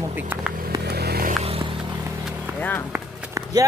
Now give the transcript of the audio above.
Picture. Ayan.